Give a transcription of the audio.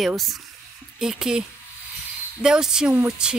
Deus e que Deus tinha um motivo.